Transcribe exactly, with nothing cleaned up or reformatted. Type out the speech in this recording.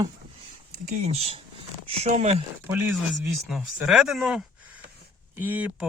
Таке інше. Що ми полізли, звісно, всередину і.